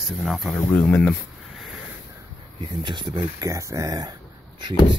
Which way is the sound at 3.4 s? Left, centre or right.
Right.